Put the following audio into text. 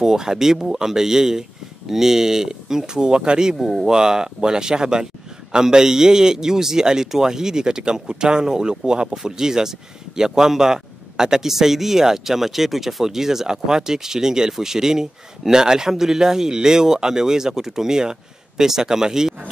Habibu ambaye yeye ni mtu wa karibu wa Bwana Shahbal, ambaye yeye juzi alituahidi katika mkutano uliokuwa hapo Fort Jesus ya kwamba atakisaidia chama chetu cha Fort Jesus Aquatic shilingi 20,000, na alhamdulillah leo ameweza kututumia pesa kama hii.